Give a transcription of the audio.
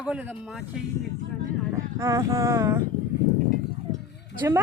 బాగోలేదమ్మా, చెయ్యి నొప్పిగానే. ఆహా. జుమా.